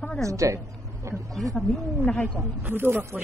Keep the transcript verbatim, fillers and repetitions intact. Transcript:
ちっちゃい。これがみんな入っちゃう。ぶどうがこれ。